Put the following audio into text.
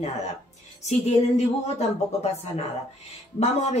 Nada. Si tienen dibujo tampoco pasa nada. Vamos a ver.